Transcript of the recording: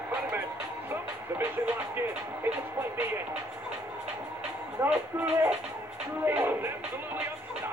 Match. Some division locked in, and this might be it. No, screw it! Screw it! He was absolutely unstoppable.